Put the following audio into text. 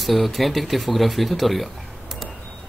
Kinetic Typography tutorial.